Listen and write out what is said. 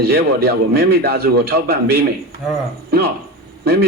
ရဲဘော်တယောက်ကိုမင်းမိသားစုကိုထောက်ပံ့ပေးမယ် ဟုတ် နော်မင်း။